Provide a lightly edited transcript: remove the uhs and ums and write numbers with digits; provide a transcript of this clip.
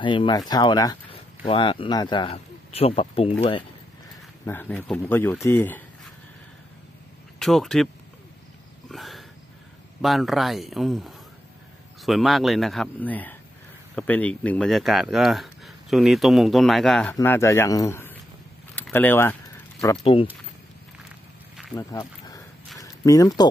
ให้มาเช่านะ ว่าน่าจะช่วงปรับปรุงด้วย นะนี่ผมก็อยู่ที่ โชคทิพย์ บ้านไร่ สวยมากเลยนะครับนี่ ก็เป็นอีกหนึ่งบรรยากาศก็ช่วงนี้ต้นไม้ก็น่าจะยัง ก็เรียกว่าปรับปรุง นะครับ มีน้ำตก